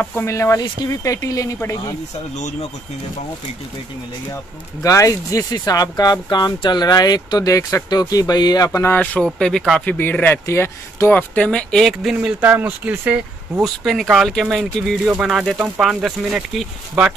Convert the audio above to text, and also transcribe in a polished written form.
आपको मिलने वाली। इसकी भी पेटी लेनी पड़ेगी। हाँ जी सर, लूज में कुछ नहीं दे पाऊंगा, पेटी पेटी मिलेगी आपको। गाइस जिस हिसाब का अब काम चल रहा है, एक तो देख सकते हो कि भाई अपना शॉप पे भी काफ़ी भीड़ रहती है, तो हफ्ते में एक दिन मिलता है मुश्किल से, उस पे निकाल के मैं इनकी वीडियो बना देता हूँ 5-10 मिनट की। बाकी।